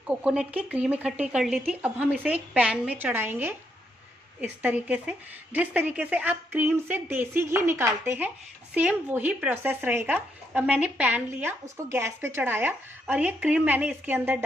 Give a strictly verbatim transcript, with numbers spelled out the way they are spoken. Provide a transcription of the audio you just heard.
Coconut की cream इकट्ठी कर ली थी। अब हम इसे एक पैन में चढ़ाएंगे इस तरीके से। जिस तरीके से आप क्रीम से देसी घी निकालते हैं सेम वही प्रोसेस रहेगा। अब मैंने पैन लिया, उसको गैस पे चढ़ाया और ये क्रीम मैंने इसके अंदर।